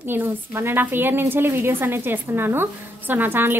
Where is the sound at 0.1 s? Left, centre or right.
Right.